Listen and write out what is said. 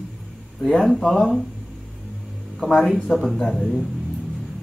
Rian, tolong kemari sebentar. Jadi.